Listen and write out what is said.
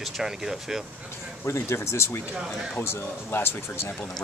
Just trying to get upfield. What do you think the difference this week and opposed to last week, for example, in the